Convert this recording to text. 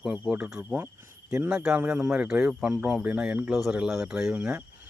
போட்டுட்ருப்போம். என்ன காரணத்துக்கு அந்த மாதிரி டிரைவ் பண்ணுறோம் அப்படின்னா, என்க்ளோசர் இல்லாத டிரைவுங்க.